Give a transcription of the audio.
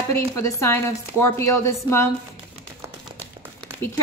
Happening for the sign of Scorpio this month. Be careful.